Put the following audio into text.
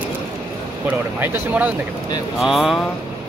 これ俺毎年もらうんだけど。あ。